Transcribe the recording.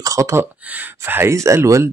خطأ، فهيسأل والده.